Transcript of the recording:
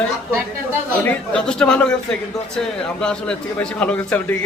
উনি যথেষ্ট ভালো খেলছে, কিন্তু হচ্ছে আমরা আসলে এর থেকে বেশি ভালো খেলছি। আমি ঠিক।